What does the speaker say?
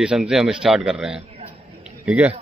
Station से हम start कर रहे हैं, ठीक है।